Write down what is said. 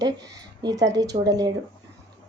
నీ తండ్రి చూడలేడు.